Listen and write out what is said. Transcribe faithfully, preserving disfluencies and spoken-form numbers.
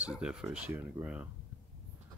This is their first year on the ground.